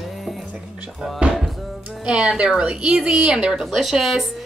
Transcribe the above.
And they were really easy and they were delicious.